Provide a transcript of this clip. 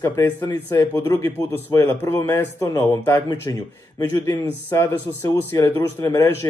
Predstavnica je po drugi put osvojila prvo mesto na ovom takmičenju. Međutim, sada su se usijale društvene mreže.